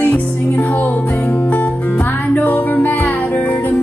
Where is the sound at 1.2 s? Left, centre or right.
Left.